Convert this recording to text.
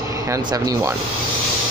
And 71.